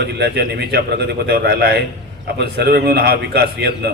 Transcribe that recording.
जिल्ह्याच्या नेहमीच्या प्रगतीपथावर राहिला आहे. आपण सर्व मिळून हा विकास यत्न.